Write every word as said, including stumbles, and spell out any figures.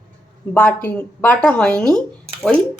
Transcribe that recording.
বাটি বাটা হয়নি, ওই।